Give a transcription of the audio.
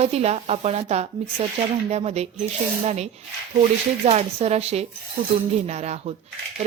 सुरुवातीला आपण आता मिक्सरच्या भांड्यामध्ये हे शेंगदाणे थोडेसे जाडसर असे कुटून घेणार आहोत. तर